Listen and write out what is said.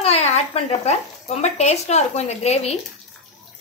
வெங்காயம் ஆட் பண்ணுறப்ப ரொம்ப டேஸ்ட்டாக இருக்கும் இந்த கிரேவி.